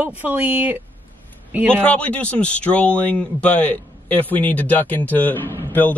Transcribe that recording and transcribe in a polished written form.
Hopefully, you know. We'll probably do some strolling, but if we need to duck into buildings.